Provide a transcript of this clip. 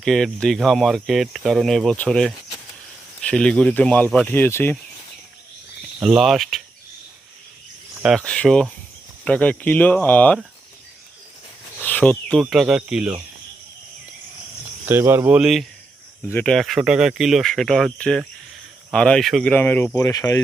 Digha market, কারণ এবছরে শিলিগুড়িতে মাল পাঠিয়েছি। লাস্ট 100 টাকা কিলো আর 70 টাকা কিলো। তো এবার বলি, যেটা 100 টাকা কিলো সেটা হচ্ছে 250 গ্রামের উপরে সাইজ।